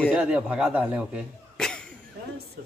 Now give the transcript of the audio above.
दिया भगा डाले ओके।